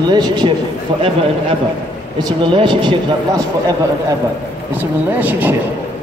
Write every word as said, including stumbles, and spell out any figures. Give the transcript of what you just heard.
Relationship forever and ever. It's a relationship that lasts forever and ever. It's a relationship.